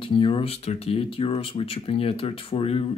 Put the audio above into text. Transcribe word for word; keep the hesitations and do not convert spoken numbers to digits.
Euros, thirty-eight euros with shipping, yeah, thirty-four.